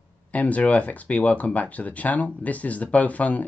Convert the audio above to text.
M0FXB, welcome back to the channel. This is the Baofeng